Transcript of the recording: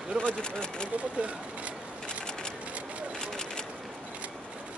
여러 가지 똑같아.